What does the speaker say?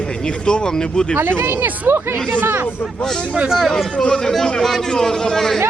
Ніхто вам не буде цього. Але ви й не слухайте нас. Ніхто не буде вам цього забороняти.